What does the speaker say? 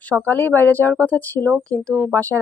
সকালেই বাইরে যাওয়ার কথা ছিল, কিন্তু বাসায়।